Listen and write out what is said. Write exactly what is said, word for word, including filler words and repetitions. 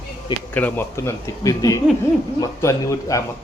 ఇక్కడ మొత్తం నన్ను తిప్పింది మొత్తం అన్ని ఊ- ఆ మొత్తం.